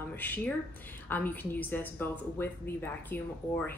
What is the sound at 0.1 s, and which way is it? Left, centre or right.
A woman's voice, centre.